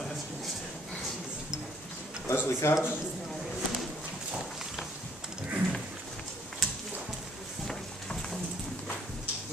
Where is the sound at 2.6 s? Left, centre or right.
Left.